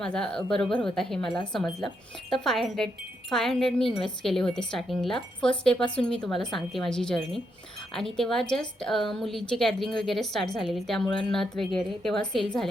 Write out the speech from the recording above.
माझा बरोबर होता हे मला समजलं. तर 500 500 मी इन्व्हेस्ट केले होते स्टार्टिंगला. फर्स्ट डेपासून मी तुम्हाला सांगते माझी जर्नी. आणि तेव्हा जस्ट मुलींची गॅदरिंग वगैरे स्टार्ट झालेली, त्यामुळं नथ वगैरे तेव्हा सेल झाले.